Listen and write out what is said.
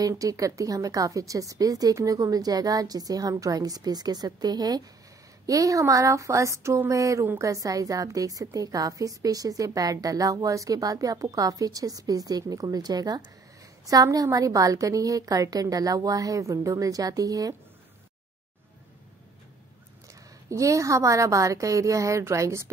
Entry करती हमें काफ़ी अच्छा स्पेस देखने को मिल जाएगा, जिसे हम ड्राइंग स्पेस कह सकते हैं। ये हमारा फर्स्ट रूम है। रूम का साइज आप देख सकते हैं काफ़ी स्पेशियस है, बेड डला हुआ है, उसके बाद भी आपको काफ़ी अच्छा स्पेस देखने को मिल जाएगा। सामने हमारी बालकनी है, कर्टन डला हुआ है, विंडो मिल जाती है। ये हमारा बाहर का एरिया है, ड्राइंग स्पेस।